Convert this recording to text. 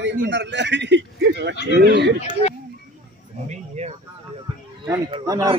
Mana?